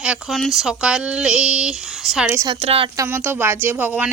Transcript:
এখন সকাল এই 7:30 8টা মতো বাজে। ভগবানের।